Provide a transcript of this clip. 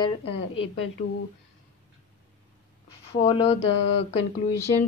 Able to follow the conclusion.